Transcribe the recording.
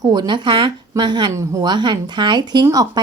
กูดนะคะ มาหั่นหัวหั่นท้ายทิ้งออกไป